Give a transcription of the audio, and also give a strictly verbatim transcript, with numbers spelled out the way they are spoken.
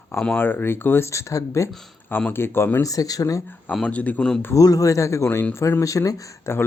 আমার রিকোয়েস্ট থাকবে, আমাকে কমেন্ট সেকশনে আমার যদি কোনো ভুল হয়ে থাকে কোনো ইনফরমেশনে, তাহলে।